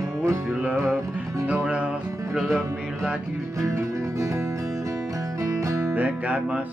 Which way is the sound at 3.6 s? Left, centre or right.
Right.